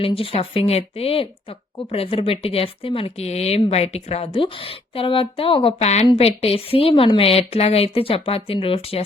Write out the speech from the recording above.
నుంచి స్టఫింగ్ అయితే తక్కువ ప్రెషర్ పెట్టి చేస్తే మనకి ఏం బయటికి రాదు. తర్వాత ఒక ప్యాన్ పెట్టేసి మనం ఎట్లాగైతే చపాతీని రోస్ట్ చేస్తామో.